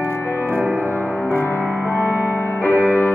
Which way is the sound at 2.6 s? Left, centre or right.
Left.